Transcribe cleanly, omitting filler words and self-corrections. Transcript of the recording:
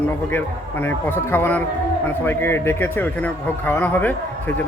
অন্নভোগের মানে প্রসাদ খাওয়ানোর মানে সবাইকে ডেকেছে, ওইখানে ভোগ খাওয়ানো হবে, সেই জন্য।